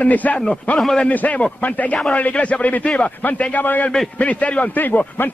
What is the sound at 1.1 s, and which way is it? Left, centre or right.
A man's voice, left.